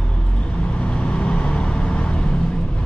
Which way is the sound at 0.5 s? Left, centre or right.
Left.